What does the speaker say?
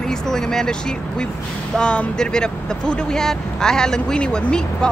Easterling Amanda, we did a bit of the food that we had. I had linguine with meatballs.